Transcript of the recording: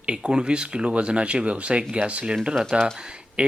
19 kilo वजनाचे व्यावसायिक gas cylinder आता.